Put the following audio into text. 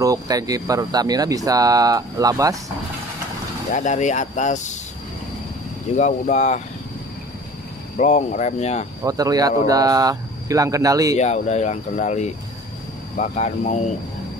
Truk tangki Pertamina bisa labas. Ya, dari atas juga udah blong remnya. Oh, terlihat udah hilang kendali. Ya, udah hilang kendali. Bahkan mau